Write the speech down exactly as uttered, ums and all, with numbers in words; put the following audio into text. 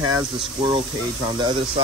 Has the squirrel cage on the other side.